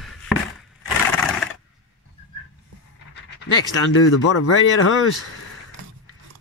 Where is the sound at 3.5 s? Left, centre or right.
Left.